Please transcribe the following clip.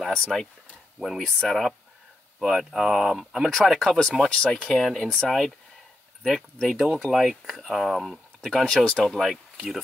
Last night when we set up, but I'm gonna try to cover as much as I can inside. They don't like, the gun shows don't like you to